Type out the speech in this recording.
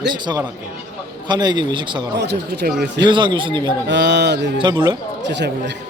외식사관학교. 카네기 외식사관학교. 저 그거 잘 모르겠어요. 이은상 교수님이 하는 거. 아, 네네. 잘 몰라요? 제가 잘 몰라요.